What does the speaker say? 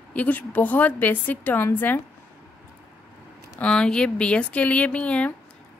ये कुछ बहुत बेसिक टर्म्स हैं, ये बीएस के लिए भी हैं।